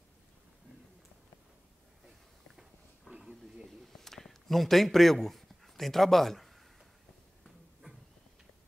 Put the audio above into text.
Não tem emprego, tem trabalho.